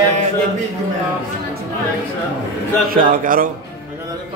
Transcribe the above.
The Big Man. Ciao caro.